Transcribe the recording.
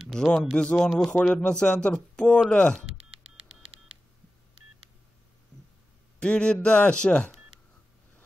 Джон Бизон выходит на центр поля. Передача.